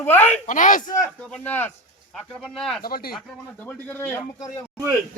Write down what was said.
50. 1150, 1150. Double T. 1150, double T कर रे.